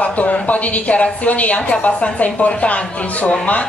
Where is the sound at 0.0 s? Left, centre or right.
Left.